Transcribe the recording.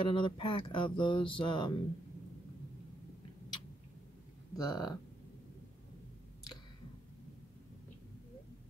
Got another pack of those, the